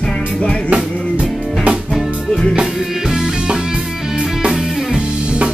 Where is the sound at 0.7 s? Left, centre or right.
Right.